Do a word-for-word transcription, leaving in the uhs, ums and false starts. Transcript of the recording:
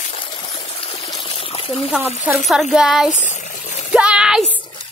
Ini sangat besar-besar guys. Guys.